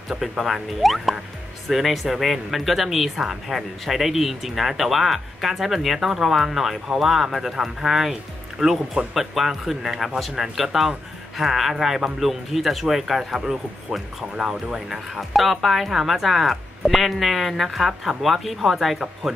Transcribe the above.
จะเป็นประมาณนี้นะฮะซื้อในเซเว่นมันก็จะมี3แผ่นใช้ได้ดีจริงๆนะแต่ว่าการใช้แบบนี้ต้องระวังหน่อยเพราะว่ามันจะทำให้รูขุมขนเปิดกว้างขึ้นนะฮะเพราะฉะนั้นก็ต้องหาอะไรบำรุงที่จะช่วยกระชับรูขุมขนของเราด้วยนะครับต่อไปถามมาจากแนนแนนนะครับถามว่าพี่พอใจกับผล